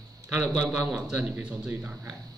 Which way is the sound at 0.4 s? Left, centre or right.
Centre.